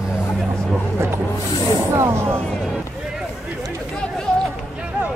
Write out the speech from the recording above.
Eccolo.